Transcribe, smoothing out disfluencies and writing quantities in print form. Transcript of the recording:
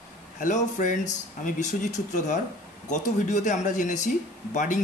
Hello friends, আমি বিশ্বজিৎ সূত্রধর। গত ভিডিওতে আমরা জেনেছি বাডিং।